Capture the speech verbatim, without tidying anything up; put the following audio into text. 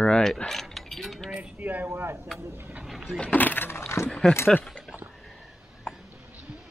Right. Dude Ranch D I Y, send it.